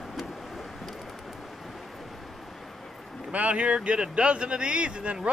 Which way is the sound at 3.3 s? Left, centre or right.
Right.